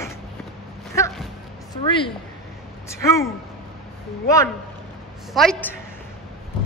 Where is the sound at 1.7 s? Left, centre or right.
Centre.